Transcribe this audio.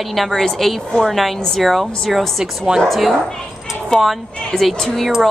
ID number is A4900612. Fawn is a 2-year-old.